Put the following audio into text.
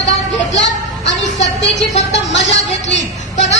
घेतलं आणि सत्तेची फक्त मजा घेतली. बघा.